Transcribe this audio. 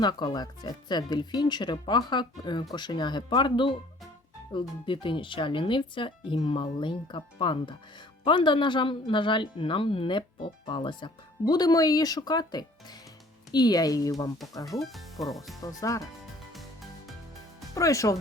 Колекція. Це дельфін, черепаха, кошеня гепарду, дитинча лінивця і маленька панда. Панда, на жаль, нам не попалася. Будемо її шукати. І я її вам покажу просто зараз. Пройшов.